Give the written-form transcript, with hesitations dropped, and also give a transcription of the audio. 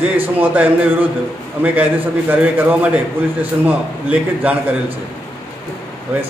જે ઇસમો હતા એમને વિરુદ્ધ અમે કાયદેસરની કાર્યવાહી કરવા માટે પોલીસ સ્ટેશનમાં લેખિત જાણ કરેલ છે. હવે.